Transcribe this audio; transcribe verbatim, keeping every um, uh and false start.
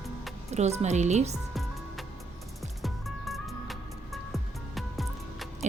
Rosemary leaves.